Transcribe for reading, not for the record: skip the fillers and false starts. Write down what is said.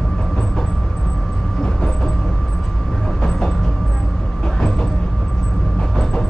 (no speech)